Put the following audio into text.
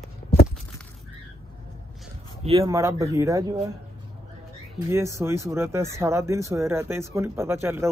ये हमारा बगीरा जो है ये सोई सूरत है, सारा दिन सोए रहता है, इसको नहीं पता चल रहा।